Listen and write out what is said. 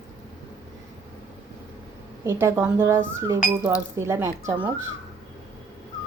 এটা গন্ধরাজ লেবুর রস দিলাম 1 চামচ।